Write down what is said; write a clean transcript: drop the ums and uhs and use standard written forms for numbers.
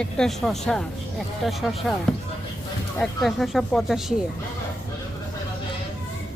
একটা শশা, একটা শশা, একটা শশা 85।